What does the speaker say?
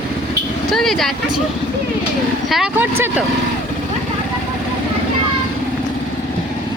চলে যাচ্ছি। হ্যাঁ, করছে তো।